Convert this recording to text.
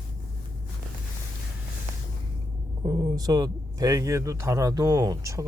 그래서 배기에도 달아도 차가.